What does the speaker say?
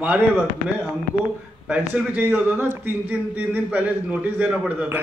हमारे वक्त में हमको पेंसिल भी चाहिए होता था, 3 दिन पहले नोटिस देना पड़ता था।